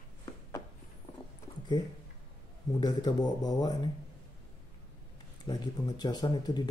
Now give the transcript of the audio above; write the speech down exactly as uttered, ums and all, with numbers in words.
Oke, mudah kita bawa-bawa ini. Lagi pengecasan itu di.